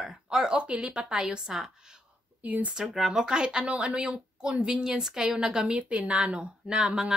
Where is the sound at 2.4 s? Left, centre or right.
Right.